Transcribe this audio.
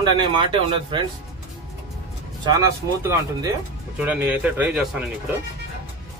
అనే మాటే ఉండదు ఫ్రెండ్స్, చాలా స్మూత్ గా ఉంటుంది. చూడండి, నేనైతే డ్రైవ్ చేస్తాను ఇప్పుడు.